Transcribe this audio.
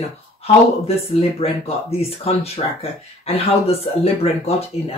How this Libran got these contract and how this Libran got in.